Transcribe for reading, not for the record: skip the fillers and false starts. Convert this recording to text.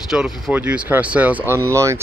Joe Duffy Ford Used Car Sales Online.